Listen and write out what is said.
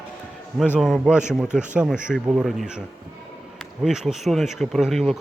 Ми з вами бачимо те ж саме, що й було раніше. Вийшло сонечко, прогріло.